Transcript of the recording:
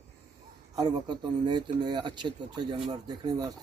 ہر وقت تہانوں نئے توں نئے، اچھے توں اچھے جانور دیکھنے واسطے۔